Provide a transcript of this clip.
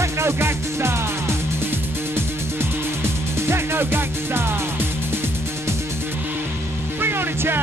Techno Gangster. Techno Gangster. Bring on the chair.